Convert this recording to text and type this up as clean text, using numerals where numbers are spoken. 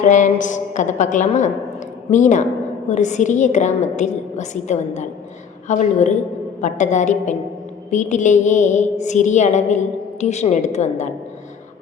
Friends, கதை பார்க்கலாமா? மீனா ஒரு சிறிய கிராமத்தில் வசித்து வந்தாள். அவள் ஒரு பட்டதாரி பெண். வீட்டிலேயே சிறிய அளவில் டியூஷன் எடுத்து வந்தாள்.